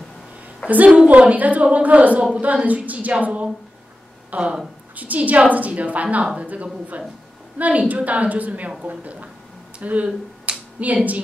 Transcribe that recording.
可是如果你在做功课的时候，不断的去计较说，去计较自己的烦恼的这个部分，那你就当然就是没有功德啊，就是念经。